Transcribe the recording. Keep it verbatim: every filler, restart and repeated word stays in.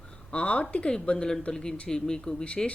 ఆర్థిక ఇబ్బందులను తొలగించి మీకు విశేష.